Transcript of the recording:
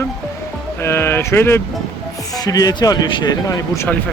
Şöyle silüeti alıyor şehrin. Hani Burj Halife.